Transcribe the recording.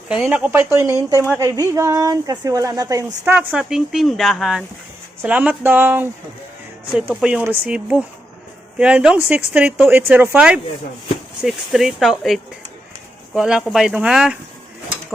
Kanina ko pa ito hinihintay, mga kaibigan, kasi wala na tayong stock sa ating tindahan. Salamat, Dong. So ito po yung resibo. Pila, Dong? 632805? Yes, ma'am. 6328. Kuha lang ko ba, Dong, ha?